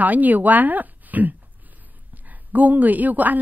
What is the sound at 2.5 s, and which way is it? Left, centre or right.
Speech, right.